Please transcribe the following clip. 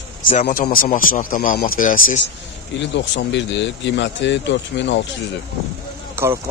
Zəhmət olmasa maşın haqqında məlumat verərsiniz. İli 91-dir, qiyməti 4600-dür. Korobka.